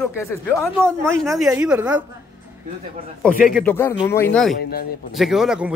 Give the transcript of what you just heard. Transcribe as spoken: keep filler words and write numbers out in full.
Que se despidió. Ah, no, no hay nadie ahí, ¿verdad? O sea, hay que tocar, no, no hay nadie. No hay nadie. Se quedó la computadora.